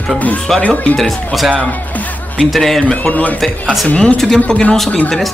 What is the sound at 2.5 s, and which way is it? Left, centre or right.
Speech, centre.